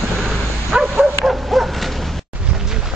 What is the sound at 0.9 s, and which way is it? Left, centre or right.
Bow-wow, centre.